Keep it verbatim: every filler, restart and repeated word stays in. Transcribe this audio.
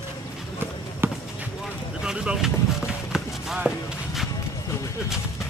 Rebound, rebound.